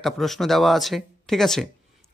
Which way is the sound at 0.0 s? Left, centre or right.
Centre.